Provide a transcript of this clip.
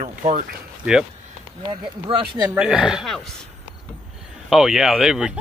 Part. Yep. Yeah, getting brushed and then running through the house. Oh yeah, they would.